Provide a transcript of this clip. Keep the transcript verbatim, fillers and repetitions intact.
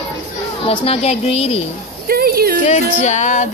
Let's not get greedy. There you Good go. job.